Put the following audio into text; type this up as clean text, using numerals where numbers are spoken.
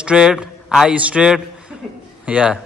Straight, eye straight. Yeah.